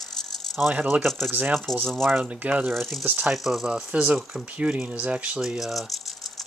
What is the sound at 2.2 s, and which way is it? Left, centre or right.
Speech, right.